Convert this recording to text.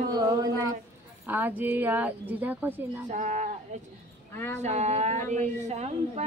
आज जीजा को नाम। सारी।